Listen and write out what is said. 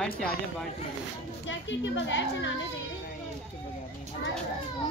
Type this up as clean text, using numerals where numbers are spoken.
बाहर से आ जाए, बाहर से। जैकेट के बगैर चलाने दे रहे।